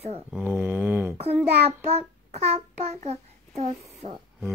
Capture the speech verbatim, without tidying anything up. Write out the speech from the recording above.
어. 근데 아빠, 아빠가 떴어.